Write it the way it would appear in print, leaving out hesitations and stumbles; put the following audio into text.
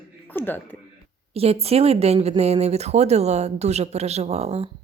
Куда ти? Я цілий день від неї не відходила, дуже переживала.